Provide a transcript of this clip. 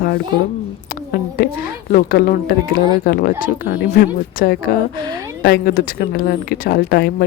ఆడుకోవడం అంటే లోకల్లో ఉంటే రెగ్యులర్గా కలవచ్చు, కానీ మేము వచ్చాక టైం కుదుర్చుకుని వెళ్ళడానికి చాలా టైం.